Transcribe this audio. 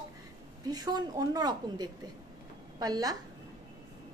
ভীষণ অন্যরকম দেখতে। পাল্লা।